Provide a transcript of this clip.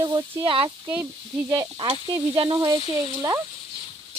করছি, আজকেই ভিজানো হয়েছে এগুলা।